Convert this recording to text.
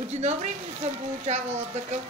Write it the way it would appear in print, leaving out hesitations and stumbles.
От едно време не съм получавала такъв.